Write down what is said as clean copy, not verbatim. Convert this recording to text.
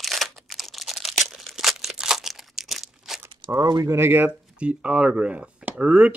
Are we gonna get the autograph? Rookie.